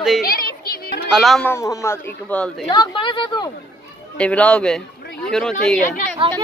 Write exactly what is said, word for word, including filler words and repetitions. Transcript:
दी अलामा मोहम्मद इकबाल दी। ये व्लॉग है, शुरू थी गया।